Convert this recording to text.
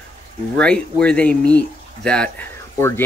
Right where they meet that organic.